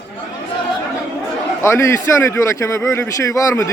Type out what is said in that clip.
Ali isyan ediyor hakeme, böyle bir şey var mı diye.